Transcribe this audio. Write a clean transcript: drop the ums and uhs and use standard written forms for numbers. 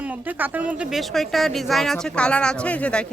মধ্যে কাতার মধ্যে বেশ কয়েকটা ডিজাইন আছে, কালার আছে। এই যে দেখেন।